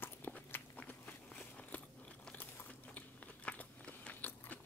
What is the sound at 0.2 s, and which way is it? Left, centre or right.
Walk, left.